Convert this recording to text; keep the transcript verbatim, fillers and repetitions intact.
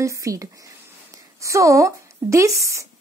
Feed. So this.